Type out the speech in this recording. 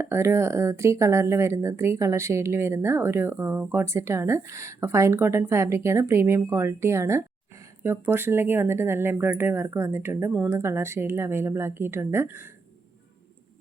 ഒരു ത്രീ കളറിൽ വരുന്ന, ത്രീ കളർ ഷെയ്ഡിൽ വരുന്ന ഒരു കോഡ് സെറ്റാണ്. ഫൈൻ കോട്ടൺ ഫാബ്രിക്കാണ്, പ്രീമിയം ക്വാളിറ്റിയാണ്. യോക്ക് പോർഷനിലേക്ക് വന്നിട്ട് നല്ല എംബ്രോയ്ഡറി വർക്ക് വന്നിട്ടുണ്ട്. മൂന്ന് കളർ ഷെയ്ഡിൽ അവൈലബിൾ ആക്കിയിട്ടുണ്ട്.